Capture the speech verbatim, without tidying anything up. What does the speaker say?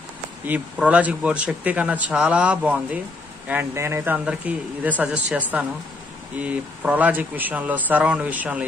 ఈ Pro Logic board శక్తి కన్నా చాలా బాగుంది. అండ్ నేనైతే అందరికీ ఇదే సజెస్ట్ చేస్తాను ఈ ప్రోలాజిక్ విషయంలో, సరౌండ్ విషయంలో.